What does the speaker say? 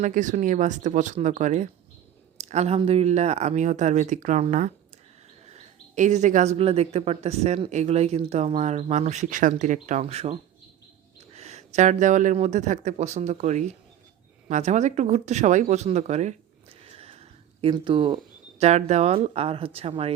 না কিছু নিয়ে বাঁচতে পছন্দ করে। আলহামদুলিল্লাহ, আমিও তার ব্যতিক্রম না। এই যে যে গাছগুলো দেখতে পারতেছেন, এগুলাই কিন্তু আমার মানসিক শান্তির একটা অংশ। চার দেওয়ালের মধ্যে থাকতে পছন্দ করি, মাঝে মাঝে একটু ঘুরতে সবাই পছন্দ করে, কিন্তু চার দেওয়াল আর হচ্ছে আমার।